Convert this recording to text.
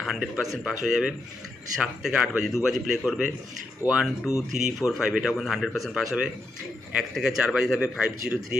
100% pass হয়ে যাবে। 7 থেকে 8 বাজি, 2 বাজি প্লে করবে। 1 2 3 4 5, এটাও কিন্তু 100% পাস হবে। 1 থেকে 4 বাজি থাকবে 5 0 3।